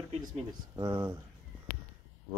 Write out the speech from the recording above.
Плюс минус.